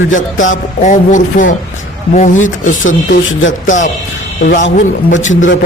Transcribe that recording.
जगताप, ओम उर्फ मोहित संतोष जगताप, राहुल मच्छिंद्र.